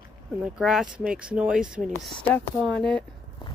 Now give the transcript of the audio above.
And the grass makes noise when you step on it.